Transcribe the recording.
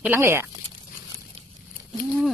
เห็ดหลังแหล่